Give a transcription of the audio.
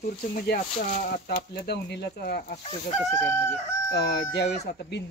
तुरचं म्हणजे आता आता आपल्या दावणीलाच असतं का कसं काय? म्हणजे ज्यावेळेस आता बिन.